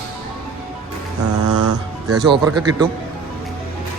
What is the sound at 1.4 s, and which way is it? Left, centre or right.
Music, right.